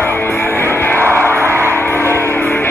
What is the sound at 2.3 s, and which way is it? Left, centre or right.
Music, left.